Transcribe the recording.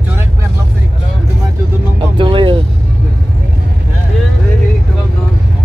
Chorek pen lok si. Atum lo ya.